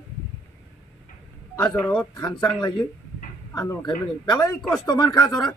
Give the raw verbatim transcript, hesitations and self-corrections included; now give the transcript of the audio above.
A jorao thansa wnglaiwi andolon khaimani belai kosto mankha jora.